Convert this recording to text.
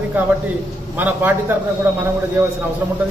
కాబట్టి మన పార్టీ తరఫున కూడా మనం కూడా చేయవలసిన అవసరం ఉంటుంది.